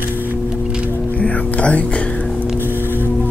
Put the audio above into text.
Yeah, I think.